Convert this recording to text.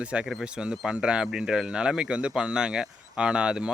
Sacrifice வந்து பண்ணுறேன் அப்படின்ற நிலைமைக்கு வந்து பண்ணாங்க. ஆனால் அது.